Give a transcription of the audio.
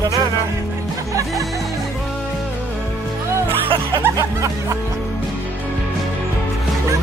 Vivre.